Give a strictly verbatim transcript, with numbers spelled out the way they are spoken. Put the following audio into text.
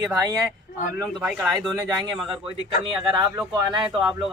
ये भाई हैं, हम लोग तो भाई कढ़ाई धोने जाएंगे, मगर कोई दिक्कत नहीं। अगर आप लोग को आना है तो आप लोग।